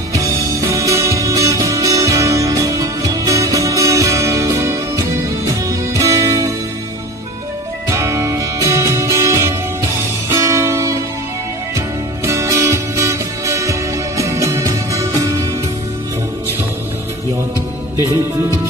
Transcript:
홍천강변.